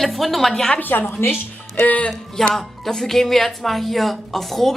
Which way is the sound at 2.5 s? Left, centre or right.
Centre.